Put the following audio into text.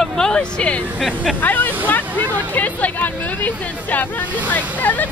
Emotion. I always watch people kiss like on movies and stuff, and I'm just like, that looks